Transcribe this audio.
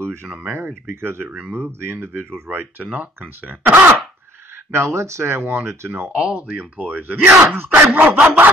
Of marriage because it removed the individual's right to not consent. Now, let's say I wanted to know all the employees of